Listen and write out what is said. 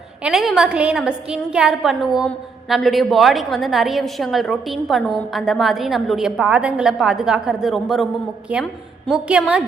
எனவே மக்களே, நம்ம ஸ்கின் கேர் பண்ணுவோம், நம்மளுடைய பாடிக்கு வந்து நிறைய விஷயங்கள் ரொட்டீன் பண்ணுவோம். அந்த மாதிரி நம்மளுடைய பாதங்களை பாதுகாக்கிறது ரொம்ப ரொம்ப முக்கியம். முக்கியமாக.